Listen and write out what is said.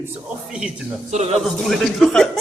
Офигительно. Правда, другий день трохи.